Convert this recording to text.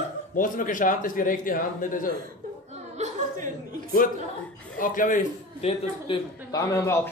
Machst du noch geschafft, das die rechte Hand nicht. Also, gut, auch glaube ich, die Dame haben wir auch.